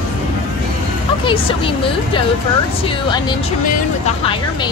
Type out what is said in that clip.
Okay, so we moved over to a Ninja Moon with a higher